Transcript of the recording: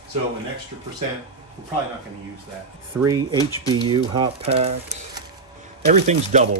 So an extra percent, we're probably not going to use that. 3 HBU hot packs. Everything's double.